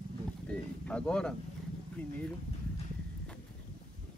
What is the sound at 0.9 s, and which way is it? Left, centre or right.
Speech, centre.